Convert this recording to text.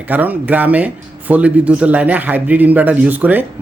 কারণ গ্রামে পল্লী বিদ্যুতের লাইনে hybrid inverter use করে।